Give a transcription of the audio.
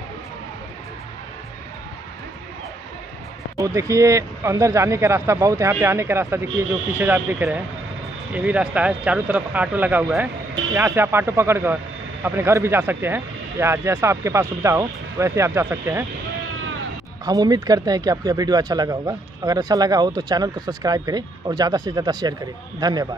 तो देखिए अंदर जाने का रास्ता बहुत, यहाँ पे आने का रास्ता देखिए जो पीछे आप देख रहे हैं ये भी रास्ता है। चारों तरफ ऑटो लगा हुआ है। यहाँ से आप ऑटो पकड़ कर अपने घर भी जा सकते हैं या जैसा आपके पास सुविधा हो वैसे आप जा सकते हैं। हम उम्मीद करते हैं कि आपको यह वीडियो अच्छा लगा होगा। अगर अच्छा लगा हो तो चैनल को सब्सक्राइब करें और ज़्यादा से ज़्यादा शेयर करें। धन्यवाद।